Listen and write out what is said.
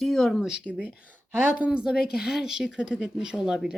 Diyormuş gibi. Hayatınızda belki her şey kötü gitmiş olabilir.